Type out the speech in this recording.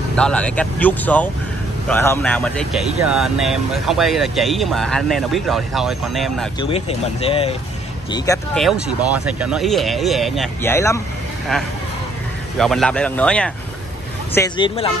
Đó là cái cách vuốt số. Rồi hôm nào mình sẽ chỉ cho anh em, không phải là chỉ nhưng mà anh em nào biết rồi thì thôi, còn anh em nào chưa biết thì mình sẽ chỉ cách kéo xì bo sao cho nó ý ẹ nha, dễ lắm. Rồi mình làm lại lần nữa nha. Xe zin mới làm.